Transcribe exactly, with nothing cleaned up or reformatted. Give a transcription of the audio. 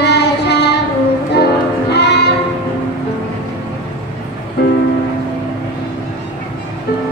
ราชาผู้ทรงธรรม